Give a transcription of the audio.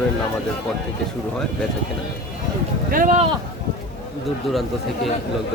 নামাজের পর থেকে শুরু হয় বেচা কেনা। দূর দূরান্ত থেকে লোকজন।